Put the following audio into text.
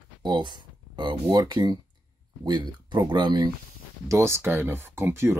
of working with programming those kind of computer.